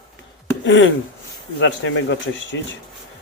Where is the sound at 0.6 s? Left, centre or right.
Left.